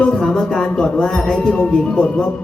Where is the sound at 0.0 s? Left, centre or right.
Centre.